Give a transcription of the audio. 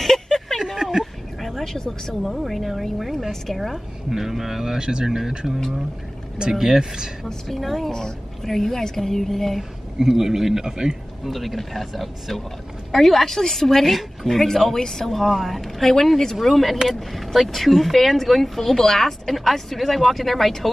I know. Your eyelashes look so long right now. Are you wearing mascara? No, my eyelashes are naturally long. It's a gift. Must be nice. What are you guys going to do today? Literally nothing. I'm literally going to pass out. It's so hot. Are you actually sweating? Cool, Craig's always so hot. I went in his room and he had like two fans going full blast, and as soon as I walked in there, my toes